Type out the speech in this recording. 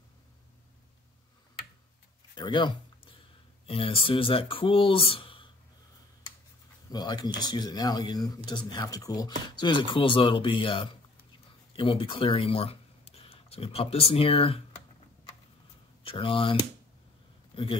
There we go. And as soon as that cools, well, I can just use it now. Again, it doesn't have to cool. As soon as it cools, though, it won't be clear anymore. So I'm gonna pop this in here, turn on. We get